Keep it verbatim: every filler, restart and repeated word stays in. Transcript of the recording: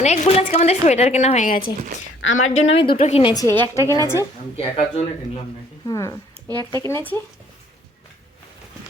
অনেকগুলো আজকে আমাদের সোয়েটার কেনা হয়ে গেছে। আমার জন্য আমি দুটো কিনেছি, এই একটা কিনেছি। আমি কি একার জন্য কিনলাম নাকি? হুম, এই একটা কিনেছি।